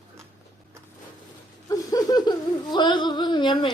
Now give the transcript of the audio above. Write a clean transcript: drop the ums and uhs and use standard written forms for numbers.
Soya sosunu yemeyin.